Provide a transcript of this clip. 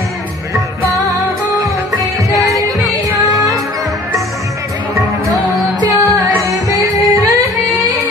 बाहों के दरमियां दो प्यार मिल रहे।